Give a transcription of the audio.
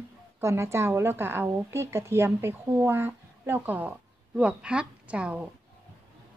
ก่อนนะเจ้า แล้วก็เอาพริกกระเทียมไปคั่ว แล้วก็ลวกผักเจ้า